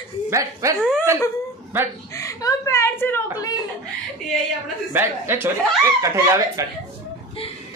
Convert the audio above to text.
बैठ बैठ चल बैठ। वो पैर से रोक ली। यही अपना बैठ ए छोरी, एक कठे जावे कट।